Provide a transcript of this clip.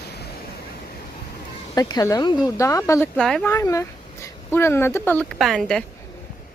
Bakalım burada balıklar var mı? Buranın adı Balık Bendi.